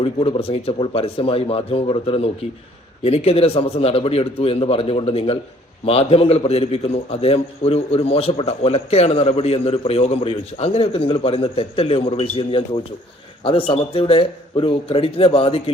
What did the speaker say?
കോഴിക്കോട് പ്രസംഗിച്ചപ്പോൾ പരസ്യമായി മാധ്യമപ്രവർത്തകരെ നോക്കി എനിക്കെതിരെ സമസ്ത നടപടിയെടുത്തു എന്ന് പറഞ്ഞുകൊണ്ട് നിങ്ങൾ മാധ്യമങ്ങൾ പ്രചരിപ്പിക്കുന്നു. അദ്ദേഹം ഒരു മോശപ്പെട്ട ഒലക്കയാണ് നടപടി എന്നൊരു പ്രയോഗം പ്രയോഗിച്ചു. അങ്ങനെയൊക്കെ നിങ്ങൾ പറയുന്നത് തെറ്റല്ലേ ഉമർ ഫൈസി എന്ന് ഞാൻ ചോദിച്ചു. അത് സമസ്തയുടെ ഒരു ക്രെഡിറ്റിനെ ബാധിക്കില്ല.